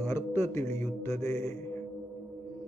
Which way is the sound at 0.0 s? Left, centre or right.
Left.